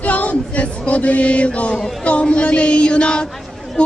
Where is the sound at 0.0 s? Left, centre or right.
Left.